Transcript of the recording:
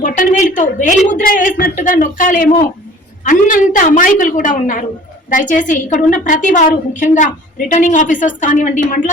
బొట్టన వేలితో వేలి ముద్ర వేసినట్టుగా నొక్కాలేమో అన్నంత అమాయకులు కూడా ఉన్నారు. దయచేసి ఇక్కడ ఉన్న ప్రతి వారు, ముఖ్యంగా రిటర్నింగ్ ఆఫీసర్స్ కానివ్వండి, మండల